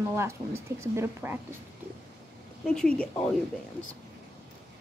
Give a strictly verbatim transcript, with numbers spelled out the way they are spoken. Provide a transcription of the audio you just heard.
The last one. This takes a bit of practice to do. Make sure you get all your bands.